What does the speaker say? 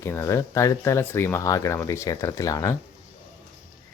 തഴുത്തല ശ്രീ മഹാഗണപതി ക്ഷേത്രത്തിലാണ്.